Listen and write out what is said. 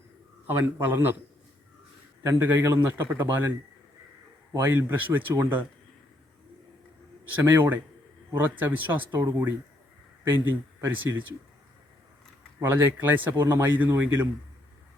അവൻ വളർന്നത്. രണ്ട് കൈകളും നഷ്ടപ്പെട്ട ബാലൻ വായിൽ ബ്രഷ് വെച്ചുകൊണ്ട് ക്ഷമയോടെ ഉറച്ച വിശ്വാസത്തോടുകൂടി പെയിൻറ്റിംഗ് പരിശീലിച്ചു. വളരെ ക്ലേശപൂർണമായിരുന്നുവെങ്കിലും.